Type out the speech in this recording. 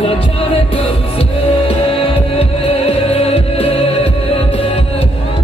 जाने कब से।